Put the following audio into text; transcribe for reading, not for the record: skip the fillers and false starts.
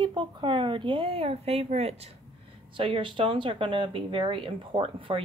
People card. Yay, our favorite. So your stones are going to be very important for